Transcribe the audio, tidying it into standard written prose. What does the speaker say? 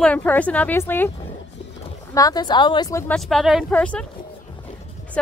In person, obviously. Mountains always look much better in person.